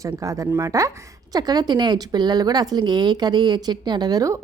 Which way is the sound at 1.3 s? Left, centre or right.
Right.